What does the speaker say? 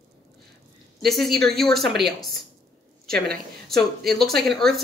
This is either you or somebody else, Gemini. So it looks like an earth